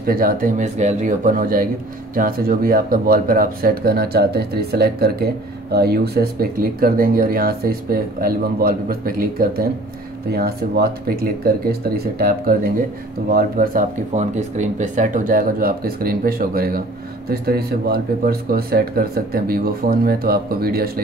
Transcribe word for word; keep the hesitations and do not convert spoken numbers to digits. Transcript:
पे जाते ही image gallery open हो जाएगी, जहाँ से जो भी आपका वॉलपेपर आप सेट करना चाहते हैं इस तरह सेलेक्ट करके यूसेस पे क्लिक कर देंगे और यहाँ से इस पे एल्बम वॉलपेपर्स पे क्लिक करते हैं तो यहाँ से वॉथ पे क्लिक करके इस तरह से टैप कर देंगे तो वॉलपेपर्स आपके फ़ोन के स्क्रीन पे सेट हो जाएगा, जो आपके स्क्रीन पे शो करेगा। तो इस तरह से वॉलपेपर्स को सेट कर सकते हैं वीवो फ़ोन में। तो आपको वीडियो अच्छी लगी।